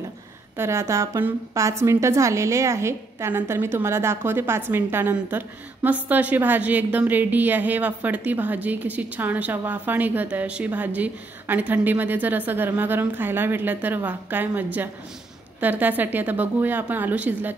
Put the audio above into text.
तर आता आपण 5 मिनटं झालेले आहे. त्यानंतर मी तुम्हाला दाखवते 5 मिनटानंतर मस्त अशी भाजी एकदम रेडी आहे. वाफडती भाजी, कशी छान अशा वाफा निघत आहे अशी भाजी. आणि थंडीमध्ये जर असं गरमागरम खायला भेटलं तर वा काय मज्जा. तर त्यासाठी आता बघूया आपण आलू शिजला.